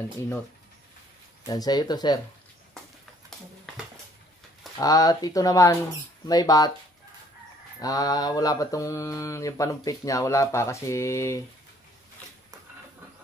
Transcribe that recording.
Inot. Yan sa ito, sir. At ito naman, may bat. Wala pa tong yung panumpit niya, wala pa kasi.